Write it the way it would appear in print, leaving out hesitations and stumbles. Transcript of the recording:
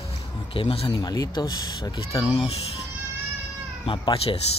Aquí hay más animalitos. Aquí están unos mapaches.